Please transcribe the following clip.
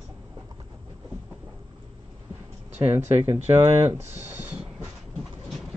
10 taking Giants.